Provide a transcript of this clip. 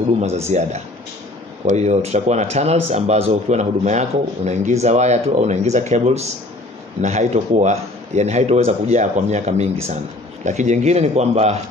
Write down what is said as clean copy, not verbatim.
Huduma za ziada. Kwa hiyo tutakuwa na tunnels ambazo ukiwa na huduma yako unaingiza waya tu au unaingiza cables na haitokuwa, yani haitoweza kujaa kwa miaka mingi sana. Lakini jingine ni kwamba